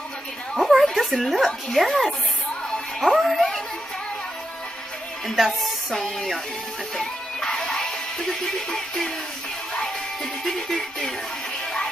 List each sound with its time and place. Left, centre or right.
0.6 s a sound: centre
0.9 s a woman's voice: centre
3.0 s speech: centre
5.2 s speech: centre
7.0 s music: centre
10.4 s music: centre